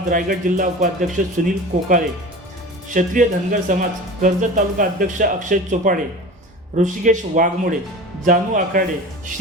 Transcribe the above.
रायगड जिल्हा उपाध्यक्ष सुनील कोकाळे, क्षत्रिय धनगर समाज कर्जत तालुका अध्यक्ष अक्षय चोपाडे, ऋषिकेश वाघमोडे, जानू आखाडे.